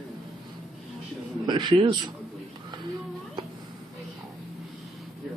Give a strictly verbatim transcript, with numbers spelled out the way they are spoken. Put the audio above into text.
There she is.